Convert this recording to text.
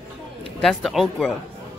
That's the okra.